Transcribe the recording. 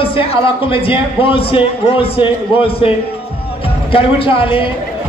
Bose abakomedien bose bose bose, karibu cyane.